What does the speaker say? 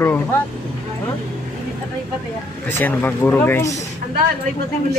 Kasihan Pak Guru, guys.